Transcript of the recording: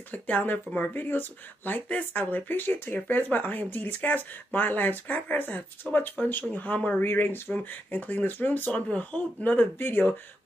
Click down there for more videos like this. I will appreciate it. Tell your friends about I am Dee Dee Scraps, my life's craft. I have so much fun showing you how I'm going to rearrange this room and clean this room. So I'm doing a whole another video.